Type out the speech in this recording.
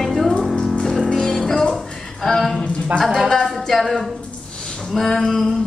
Itu seperti itu adalah secara.